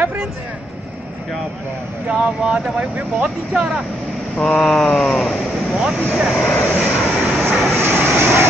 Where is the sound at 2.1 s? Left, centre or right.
Centre.